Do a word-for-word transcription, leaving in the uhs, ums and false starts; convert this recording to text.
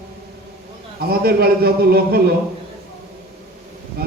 আমাদের বাড়ি যত লোক হলো।